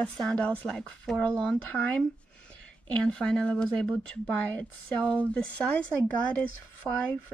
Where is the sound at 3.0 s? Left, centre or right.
Left.